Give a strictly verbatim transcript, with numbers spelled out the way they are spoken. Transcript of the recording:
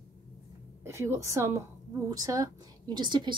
If you've got some water, you just dip it